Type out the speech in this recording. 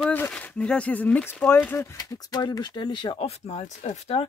Und das hier sind Mixbeutel. Mixbeutel bestelle ich ja oftmals öfter.